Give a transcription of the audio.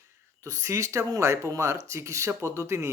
তো সিস্ট এবং লাইপোমার চিকিৎসা পদ্ধতি নিয়ে।